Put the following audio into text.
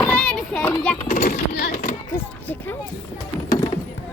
Böyle bir salıncak. Kız çıkar.